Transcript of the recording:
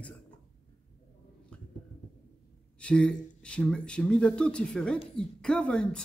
שמידתו תפארת היא קו האמצע.